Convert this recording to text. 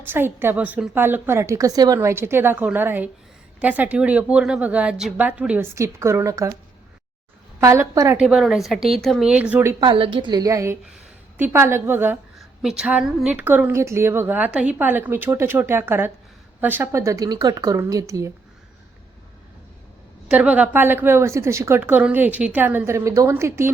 साहित्यापासून पालक पराठे कसे बनवायचे ते दाखवणार आहे. त्यासाठी व्हिडिओ पूर्ण बघा, अजिबात व्हिडिओ स्किप करू नका. पालक पराठे बनवण्यासाठी इथं मी एक जोडी पालक घेतलेली आहे. ती पालक बघा मी छान नीट करून घेतली आहे. बघा, आता ही पालक मी छोट्या छोट्या आकारात अशा पद्धतीने कट करून घेते. तर बघा, पालक व्यवस्थित अशी कट करून घ्यायची. त्यानंतर मी 2 ते 3